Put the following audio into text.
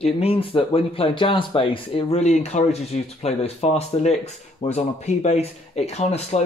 It means that when you play a jazz bass, it really encourages you to play those faster licks, whereas on a P bass, it kind of slows